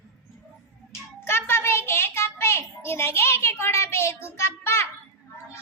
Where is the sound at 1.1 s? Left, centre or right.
Left.